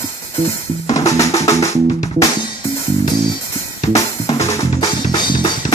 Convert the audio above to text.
(no speech)